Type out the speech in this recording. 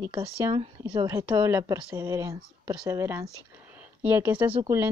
Dedicación y sobre todo la perseverancia, ya que esta suculenta.